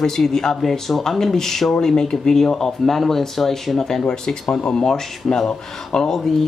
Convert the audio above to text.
Receive the update, so I'm going to be surely make a video of manual installation of Android 6.0 Marshmallow on all the